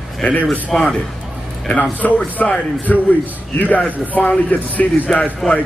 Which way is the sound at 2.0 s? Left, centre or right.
Left.